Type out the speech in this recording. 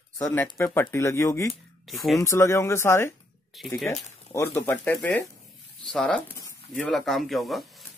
Sir नेक पे पट्टी लगी होगी, फूम्स लगे होंगे सारे, ठीक है। और दुपट्टे पे सारा ये वाला काम क्या होगा।